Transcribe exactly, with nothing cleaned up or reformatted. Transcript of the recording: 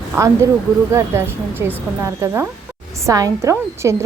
అందరూ గురుగారు దర్శనం చేసుకున్నారు కదా. సాయంత్రం చంద్ర.